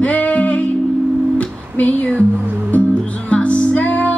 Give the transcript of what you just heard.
Made me use myself.